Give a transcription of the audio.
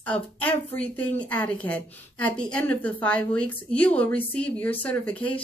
Of everything etiquette. At the end of the 5 weeks, you will receive your certification.